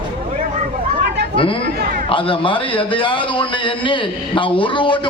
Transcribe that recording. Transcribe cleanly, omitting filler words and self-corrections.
அந்த மாதிரி எதையாவது ஒண்ணு எண்ணி நான் ஒரு ஓட்டு.